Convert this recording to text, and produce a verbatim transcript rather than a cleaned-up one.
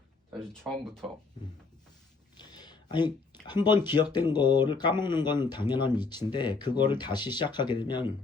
다시 처음부터. 아니, 한 번 기억된 거를 까먹는 건 당연한 이치인데 그거를 다시 시작하게 되면.